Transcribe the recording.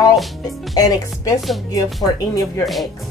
Bought an expensive gift for any of your ex?